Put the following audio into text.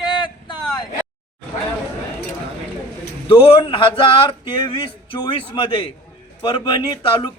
येत नाही. 2023-24 मध्ये परभणी तालुक्यात.